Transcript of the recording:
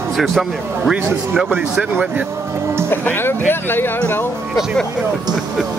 Is there some reason nobody's sitting with you? Evidently, I don't know.